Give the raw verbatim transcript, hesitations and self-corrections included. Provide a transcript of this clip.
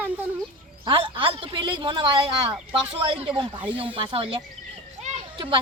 હાલ હાલ તો પેલી જ મને વા- આ પાછો વાળીને કે બમ ભાડીને આમ પાછા વળ્યા. કેમ?